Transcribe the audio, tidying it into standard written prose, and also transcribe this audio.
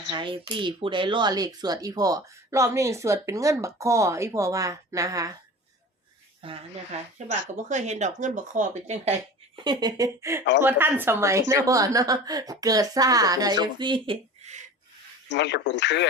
นะคะ FC ผู้ใดรอเลขสวดอีพ่อ รอบนี้สวดเป็นเงินบักคออีพ่อว่านะคะ เนี่ยค่ะ ฉบับก็บ่เคยเห็นดอกเงินบักคอเป็นจังได บ่ทันสมัยเนาะพ่อเนาะ เกิดช้าค่ะ FC มันก็เป็นคือ